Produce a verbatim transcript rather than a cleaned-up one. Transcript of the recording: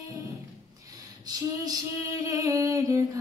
শিশিরের।